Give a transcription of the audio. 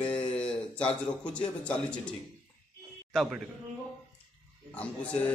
Charge ରଖୁଛି, ଏବେ ଚାଲିଛି ଠିକ୍। ତା ଉପରେ ଟିକେ। ଆମକୁ ସେ।